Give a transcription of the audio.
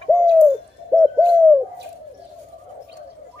(no speech)